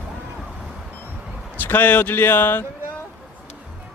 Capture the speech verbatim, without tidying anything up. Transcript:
축하해요, 줄리안.